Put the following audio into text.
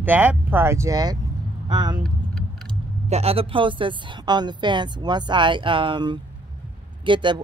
That project. The other post that's on the fence, once I get the